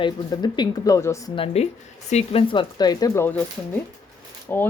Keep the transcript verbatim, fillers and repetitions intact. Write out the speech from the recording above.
Type ఉంటుంది. Pink blouse వస్తుందండి. Sequence వర్క్తో అయితే బ్లౌజ్ వస్తుంది.